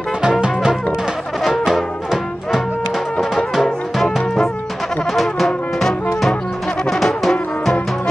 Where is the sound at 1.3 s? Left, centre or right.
Centre.